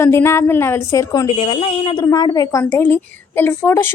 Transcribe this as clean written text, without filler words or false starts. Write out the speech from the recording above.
ಒಂದು ದಿನ ಆದಮೇಲೆ ನಾವೆಲ್ಲ ಸೇರ್ಕೊಂಡಿದ್ದೇವಲ್ಲ, ಏನಾದರೂ ಮಾಡಬೇಕು ಅಂತೇಳಿ ಎಲ್ಲರೂ ಫೋಟೋ.